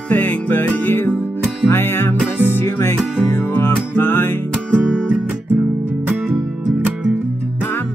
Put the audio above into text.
Thing but you. I am assuming you are mine. I'm